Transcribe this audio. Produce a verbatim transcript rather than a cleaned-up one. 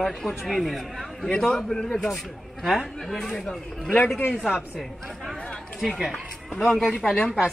कुछ भी नहीं है ये तो ब्लड के हिसाब से। है, ब्लड के हिसाब से। ठीक है, लो अंकल जी पहले हम पैसे।